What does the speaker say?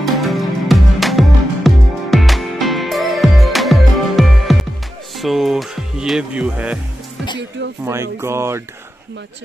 सो ये व्यू है, my God.